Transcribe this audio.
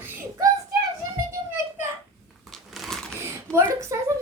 Kusacağım şimdi gülmekten. Bu arada kusarsam.